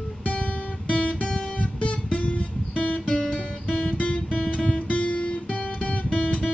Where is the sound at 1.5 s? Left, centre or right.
Left.